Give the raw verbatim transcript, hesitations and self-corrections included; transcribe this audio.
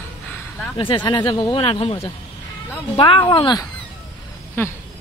ꯉꯁꯤ ꯁꯥꯟꯅ ꯆꯠꯄ ꯕꯣꯕꯣ ꯃꯅꯥꯛ ꯐꯝꯃꯨꯔꯣ ꯆꯣ ꯕꯥꯛ ꯂꯥꯎꯅ.